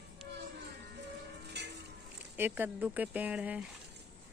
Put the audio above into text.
एक कद्दू के पेड़ है।